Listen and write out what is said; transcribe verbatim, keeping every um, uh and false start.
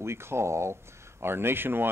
We call our nationwide.